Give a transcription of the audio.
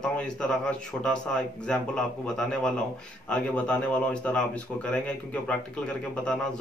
हूँ। इस तरह का छोटा सा एग्जाम्पल आपको बताने वाला हूँ, आगे बताने वाला हूँ। इस तरह आप इसको करेंगे क्योंकि प्रैक्टिकल करके बताना।